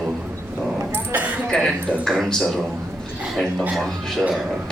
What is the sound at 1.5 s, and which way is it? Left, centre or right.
A man's voice, centre.